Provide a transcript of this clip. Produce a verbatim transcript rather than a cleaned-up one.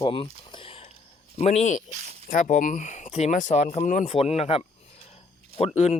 ผม เมื่อนี้ครับผมที่มาสอนคำนวณฝนนะครับ คนอื่น